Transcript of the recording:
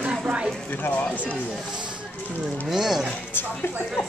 Dude, how awesome is that? Oh, man.